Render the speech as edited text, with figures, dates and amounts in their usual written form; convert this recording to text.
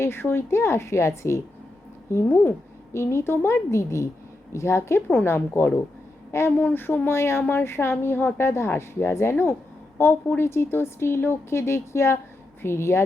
হইতে আসিয়াছি। হিমু, ইনি তোমার দিদি, ইহাকে প্রণাম করো। এমন সময় আমার স্বামী হঠাৎ হাসিয়া যেন অপরিচিত স্ত্রীলোককে দেখিয়া ফিরিয়া।